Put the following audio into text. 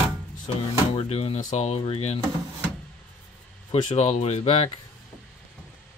so we know we're doing this all over again. Push it all the way to the back.